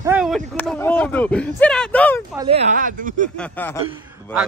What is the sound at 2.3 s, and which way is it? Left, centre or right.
Speech, centre.